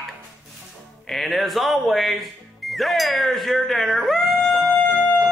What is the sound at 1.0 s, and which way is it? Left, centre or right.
Speech, centre.